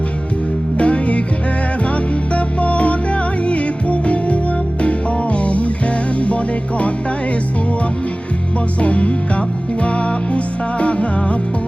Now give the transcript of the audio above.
ได้แค่ฮักแต่บ่ได้ร่วม อ้อมแขนบ่ได้กอดได้สวม บ่สมกับว่าอุตส่าห์หาพ้